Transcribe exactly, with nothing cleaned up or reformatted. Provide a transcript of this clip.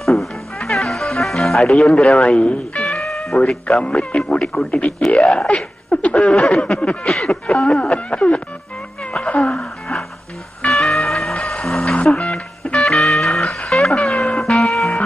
അടിയന്തരമായി ഒരു കമ്മിറ്റി കൂടിക്കൊണ്ടിരിക്കുക.